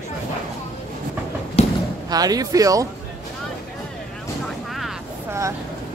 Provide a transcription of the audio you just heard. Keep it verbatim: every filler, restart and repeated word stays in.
How do you feel? Not good. I only got half. Uh,